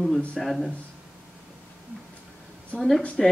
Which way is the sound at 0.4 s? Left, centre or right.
Centre.